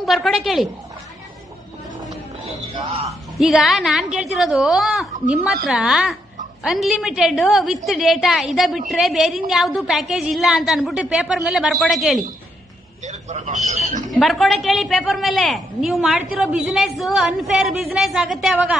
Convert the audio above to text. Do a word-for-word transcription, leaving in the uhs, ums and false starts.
ಬರ್ಕೊಡಕ್ ಹೇಳಿ. ಈಗ ನಾನ್ ಕೇಳ್ತಿರೋದು, ನಿಮ್ಮ ಹತ್ರ unlimited with data ಇದ ಬಿಟ್ರೆ ಬೇರಿನ್ ಯಾವ್ದು ಪ್ಯಾಕೇಜ್ ಇಲ್ಲ ಅಂತ ಅನ್ಬಿಟ್ಟು ಪೇಪರ್ ಮೇಲೆ ಬರ್ಕೊಡಕ್ ಹೇಳಿ. ಬರ್ಕೊಡಕ್ ಹೇಳಿ ಪೇಪರ್ ಮೇಲೆ. ನೀವು ಮಾಡ್ತಿರೋ business unfair business ಆಗುತ್ತೆ ಅವಾಗ.